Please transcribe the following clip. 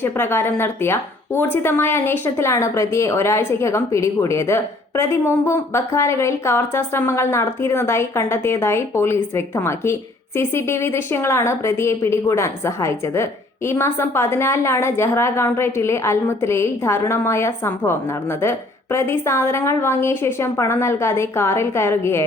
പ്രകാരം നടത്തിയ ഊർജിതമായ അന്വേഷണത്തിലാണ് പ്രതിയെ ഒരാഴ്ചയ്ക്കകം പിടികൂടിയത്. പ്രതി മുമ്പും ബക്കാലകളിൽ കവർച്ചാശ്രമങ്ങൾ നടത്തിയിരുന്നതായി കണ്ടെത്തിയതായി പോലീസ് വ്യക്തമാക്കി. CCTV ദൃശ്യങ്ങളാണ് പ്രതിയെ പിടികൂടാൻ സഹായിച്ചത്. ഈ മാസം 14-നാണ് ജഹ്റ ഗവർണറേറ്റിലെ അൽമുത്തലയിൽ ദാരുണമായ സംഭവം നടന്നത്. പ്രതി സാധനങ്ങൾ വാങ്ങിയ ശേഷം പണം നൽകാതെ കാറിൽ കയറുകയായിരുന്നു.